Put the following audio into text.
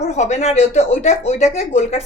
হবে না। আর ওইটাকে গোলকার।